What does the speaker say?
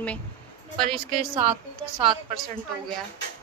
में, पर इसके 7% हो गया।